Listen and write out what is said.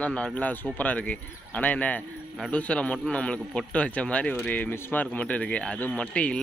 தான் நல்லா சூப்பராக இருக்குது. ஆனால் என்ன, நடுசில் மட்டும் நம்மளுக்கு பொட்டு வச்ச மாதிரி ஒரு மிஸ்மார்க் மட்டும் இருக்குது. அது மட்டும்.